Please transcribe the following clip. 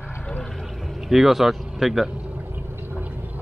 Here you go, Sarge. Take that.